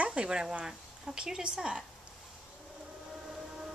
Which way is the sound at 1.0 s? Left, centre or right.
Centre.